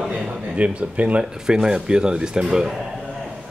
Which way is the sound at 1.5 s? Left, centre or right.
Centre.